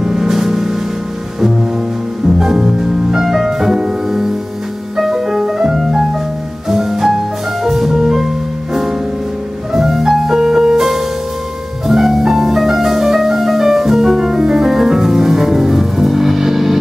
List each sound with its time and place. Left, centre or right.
0.0 s music: centre
2.2 s music: centre
9.7 s music: centre